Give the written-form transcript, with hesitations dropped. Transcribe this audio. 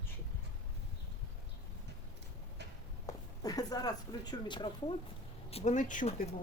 Зараз включу мікрофон, бо не чути було.